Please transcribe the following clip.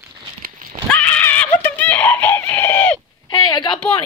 Ah! What the? Hey, I got Bonnie.